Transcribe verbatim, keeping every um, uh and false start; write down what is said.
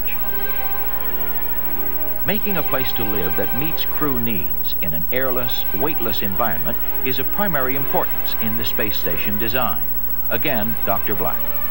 Making a place to live that meets crew needs in an airless, weightless environment is of primary importance in the space station design. Again, Doctor Black.